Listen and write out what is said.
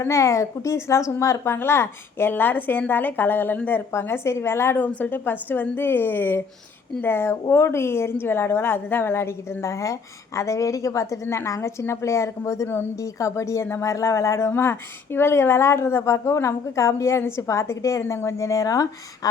உடனே குட்டீஸ்லாம் சும்மா இருப்பாங்களா, எல்லோரும் சேர்ந்தாலே கலகலன்னு தான் இருப்பாங்க. சரி விளாடுவோம்னு சொல்லிட்டு ஃபஸ்ட்டு வந்து இந்த ஓடு எறிஞ்சு விளாடுவாள், அதுதான் விளாடிக்கிட்டு இருந்தாங்க. அதை வேடிக்கை பார்த்துட்டு இருந்தேன். நாங்கள் சின்ன பிள்ளையா இருக்கும்போது நொண்டி, கபடி அந்த மாதிரிலாம் விளாடுவோமா. இவளுக விளாடுறத பார்க்கவும் நமக்கு காமெடியாக இருந்துச்சு. பார்த்துக்கிட்டே இருந்தேன் கொஞ்ச நேரம்.